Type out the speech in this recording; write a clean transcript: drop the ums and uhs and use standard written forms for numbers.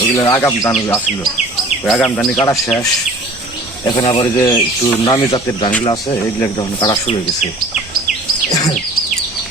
ওগুলো আগাম ধান আসছিল, ওই আগাম ধানই কাটা শেষ। এখন আবার যে একটু নামি জাতের ধানগুলো আছে, এগুলো যখন কাটা শুরু হয়ে গেছে।